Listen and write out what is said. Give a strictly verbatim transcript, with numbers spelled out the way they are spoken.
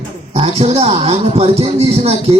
యాక్చువల్గా ఆయన పరిచయం చేసిన కే.